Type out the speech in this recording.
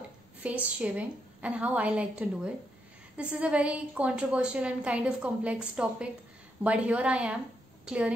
Face shaving and how I like to do it. This is a very controversial and kind of complex topic, but here I am clearing.